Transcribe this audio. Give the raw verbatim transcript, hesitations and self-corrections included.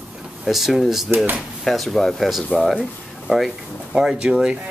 As soon as the passerby passes by. All right, all right, Julie.